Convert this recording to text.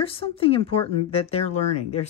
There's something important that they're learning. There's